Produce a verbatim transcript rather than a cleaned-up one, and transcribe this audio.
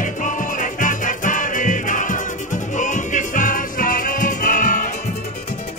Pure Catarina, con che sta Roma.